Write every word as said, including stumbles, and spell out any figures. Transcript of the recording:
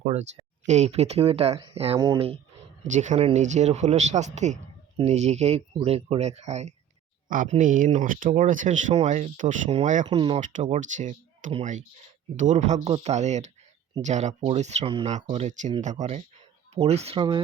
করেছে। এই পৃথিবীটা এমনই, যেখানে নিজের ভুলের শাস্তি নিজেকেই কুড়ে কুড়ে খায়। আপনি নষ্ট করেছেন সময়, তো সময় এখন নষ্ট করছে তোমায়। দুর্ভাগ্য তাদের যারা পরিশ্রম না করে চিন্তা করে। পরিশ্রমে।